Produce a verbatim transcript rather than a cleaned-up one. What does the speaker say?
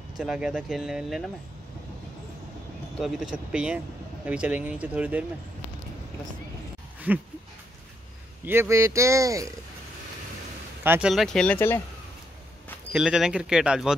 चला गया था खेलने वेलने ना मैं, तो अभी तो छत पे ही हैं, अभी चलेंगे नीचे थोड़ी देर में बस। ये बेटे कहाँ चल रहा है? खेलने चले, खेलने चलें क्रिकेट आज बहुत।